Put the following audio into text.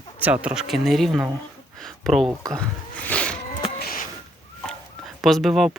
Ця трошки нерівна проволока. Позбивав.